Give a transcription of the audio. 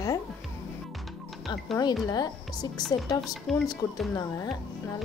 அப்புறம் இதில் 6 set of spoons கொடுத்துருந்தாங்க. நல்லா.